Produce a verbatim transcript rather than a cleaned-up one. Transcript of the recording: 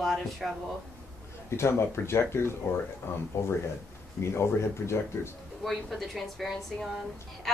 Lot of trouble. You talking about projectors or um, overhead? You mean overhead projectors? Where you put the transparency on.